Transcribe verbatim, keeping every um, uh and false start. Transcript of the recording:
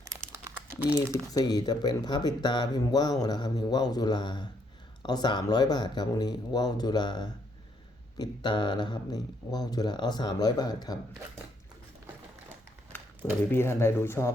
ยี่สิบสี่จะเป็นพระปิดตาพิมพ์ว่าวนะครับนี่ว่าวจุฬา เอาสามร้อยบาทครับตรงนี้ว่าวจุฬา ปิดตานะครับนี่ว่าวจุฬาเอาสามร้อยบาทครับ เผื่อพี่ๆท่านใดดูชอบ